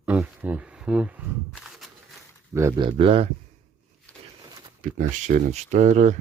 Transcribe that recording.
Ble, ble, ble. 15, 1, 4.